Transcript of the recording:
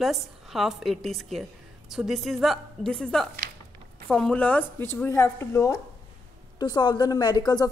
Plus half at square. So this is the formulas which we have to learn to solve the numericals of.